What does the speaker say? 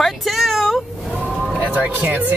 Part 2! That's I can't see.